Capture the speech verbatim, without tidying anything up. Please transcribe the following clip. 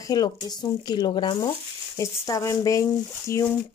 Lo que es un kilogramo, estaba en veintiún.